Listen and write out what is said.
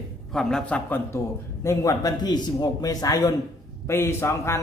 พร้อมรับทรัพย์ก้อนโตในงวดวันที่ 16 เมษายน ปี